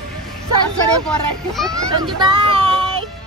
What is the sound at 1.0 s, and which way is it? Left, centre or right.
Speech, centre.